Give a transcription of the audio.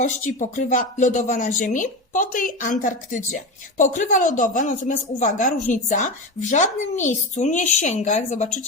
Pokrywa lodowa na Ziemi? Po tej Antarktydzie. Pokrywa lodowa, natomiast uwaga, różnica, w żadnym miejscu nie sięga, jak zobaczycie,